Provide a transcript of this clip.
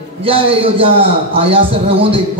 Ya ellos ya allá se reúnen.